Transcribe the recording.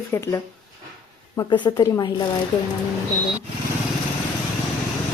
घेतलं. मग कसं तरी माहीला बाय करून आम्ही निघालो.